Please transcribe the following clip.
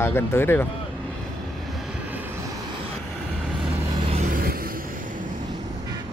Gần tới đây rồi.